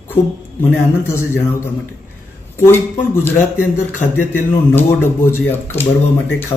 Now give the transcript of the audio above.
ખૂબ મને આનંદ થશે જણાવતા માટે, કોઈ પણ ગુજરાતની અંદર ખાદ્ય તેલનો નવો ડબ્બો જે આપ ભરવા માટે.